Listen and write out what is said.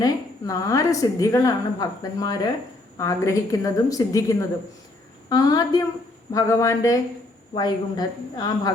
നാല് സിദ്ധികളാണ് ഭക്തന്മാർ ആഗ്രഹിക്കുന്നതും സിദ്ധിക്കുന്നതും. ആദ്യം ഭഗവാന്റെ വൈകുണ്ഠ, ആ.